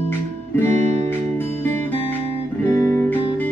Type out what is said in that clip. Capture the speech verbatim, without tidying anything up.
(no speech)